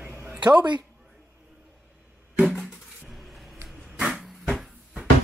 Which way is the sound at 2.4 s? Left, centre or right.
Centre.